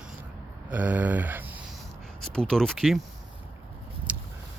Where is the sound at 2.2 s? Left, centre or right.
Centre.